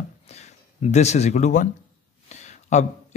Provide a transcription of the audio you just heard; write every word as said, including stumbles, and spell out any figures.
This is equal to one. अब।